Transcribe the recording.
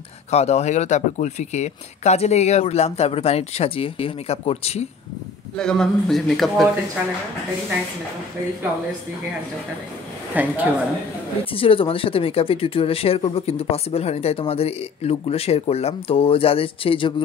খাওয়া দাওয়া হয়ে গেলো, তারপর কুলফি খেয়ে কাজে লেগে করলাম, তারপরে ভ্যানিটি সাজিয়ে মেকআপ করছি। लगा मैम मुझे मेकअप बहुत अच्छा लगा, very nice makeup, very flawless he has done. Thank you ma'am. ইচ্ছে ছিল তোমাদের সাথে মেকআপের টিউটোরিয়াল শেয়ার করবো, কিন্তু পসিবল হয়নি, তাই তোমাদের লুকগুলো শেয়ার করলাম। তো যাদের সেই ছবিগুলো।